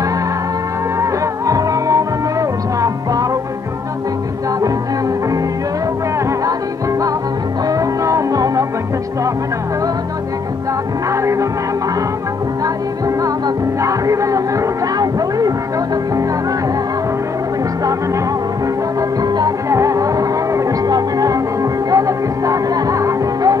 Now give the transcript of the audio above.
Yeah, all I wanna know is how far do we go? Nothing can stop me now. When you rearrange. Not even Mama. Oh, no, no, nothing can stop me now. No, nothing can stop me. Not even my mama. Not even Mama. Not even the little town police. No, nothing can stop me now. Nothing can stop me now. No, nothing can stop me now. Nothing can stop me now. No, nothing can stop me now. No.